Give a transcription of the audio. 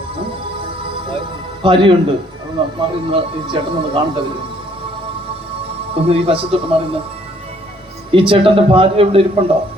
ഭാര്യയുണ്ട്. മാറി നിന്ന് ഈ ചേട്ടനൊന്ന് കാണട്ടെ. ഒന്ന് ഈ വശത്തോട്ട് മാറി നിന്ന്. ഈ ചേട്ടന്റെ ഭാര്യ ഇവിടെ ഇരിപ്പുണ്ടോ?